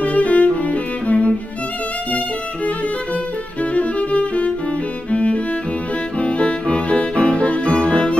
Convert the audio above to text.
(no speech)